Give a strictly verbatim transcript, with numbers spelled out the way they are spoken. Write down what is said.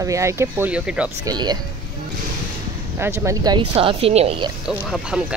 अभी आए के पोलियो के ड्रॉप्स के लिए। आज हमारी गाड़ी साफ़ ही नहीं हुई है, तो अब हम।